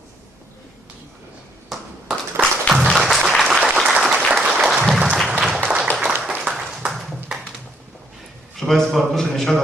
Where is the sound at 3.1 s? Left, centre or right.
Centre.